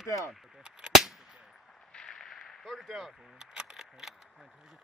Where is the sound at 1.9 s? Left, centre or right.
Centre.